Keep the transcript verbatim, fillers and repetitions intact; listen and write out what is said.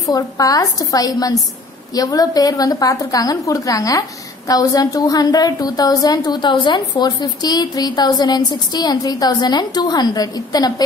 For past five months எவ்வளோ பேர் வந்து பார்த்துருக்காங்கன்னு கொடுக்குறாங்க. Thousand two hundred, two thousand, two thousand four fifty, three thousand and sixty and three thousand and two hundred. இத்தனை பேர்.